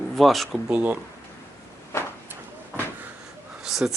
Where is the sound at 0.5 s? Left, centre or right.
Centre.